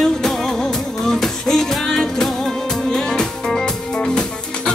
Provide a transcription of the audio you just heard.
Вновь играет кровь.